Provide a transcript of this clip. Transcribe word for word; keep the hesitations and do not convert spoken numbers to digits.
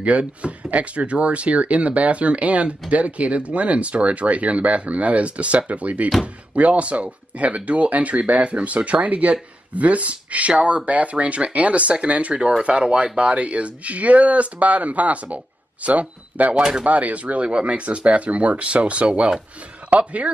Good. Extra drawers here in the bathroom and dedicated linen storage right here in the bathroom, and that is deceptively deep. We also have a dual entry bathroom, so trying to get this shower bath arrangement and a second entry door without a wide body is just about impossible. So that wider body is really what makes this bathroom work so, so well. Up here,